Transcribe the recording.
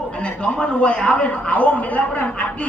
અને ગમન હોય આવે ને આવો મેલાવડા આટલી.